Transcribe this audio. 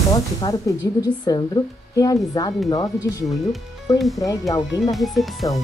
Pote para o pedido de Sandro, realizado em 9 de julho, foi entregue a alguém na recepção.